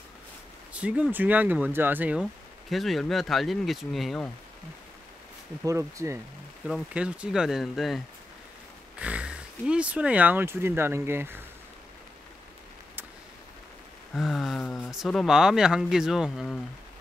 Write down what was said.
지금 중요한 게 뭔지 아세요? 계속 열매가 달리는 게 중요해요. 벌 없지? 그럼 계속 찍어야 되는데 이 순의 양을 줄인다는 게 서로 마음의 한계죠.